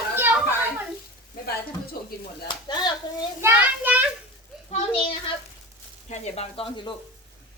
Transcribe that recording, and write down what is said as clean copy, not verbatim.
เกี่ยว บ๊ายบายบ๊ายบายท่านผู้ชมกินหมดแล้ว แล้วสำหรับคืนนี้ ยังยัง เท่านี้นะครับ แทนอย่าบังกล้องสิลูก